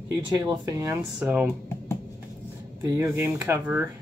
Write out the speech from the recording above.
Huge Halo fan, so video game cover.